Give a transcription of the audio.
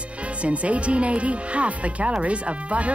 Since 1880, half the calories of butter.